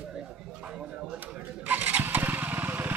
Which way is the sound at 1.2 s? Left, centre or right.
Right.